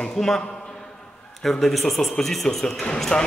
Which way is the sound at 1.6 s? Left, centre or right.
Centre.